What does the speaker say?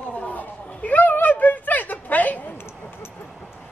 You got to take the pee.